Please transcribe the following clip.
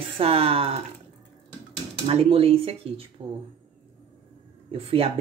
Essa malemolência aqui, tipo, eu fui abrir.